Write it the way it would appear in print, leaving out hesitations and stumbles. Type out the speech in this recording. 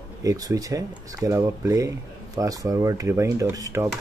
एक स्विच है। इसके अलावा play, fast forward, rewind और स्टॉप।